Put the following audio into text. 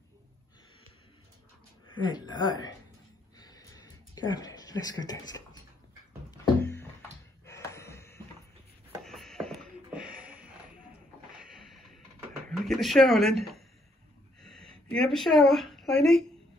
Hello. Come on, let's go downstairs. We get the shower then. You have a shower, Lainey?